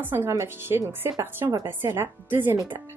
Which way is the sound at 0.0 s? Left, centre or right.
Right.